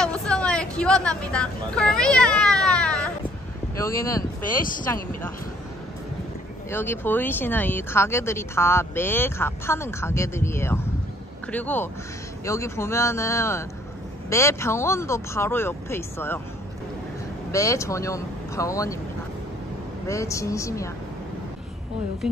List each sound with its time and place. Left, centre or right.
0.0 s vehicle: centre
4.5 s speech: left
6.7 s speech: centre
17.5 s speech: centre
20.1 s speech: centre
22.2 s speech: centre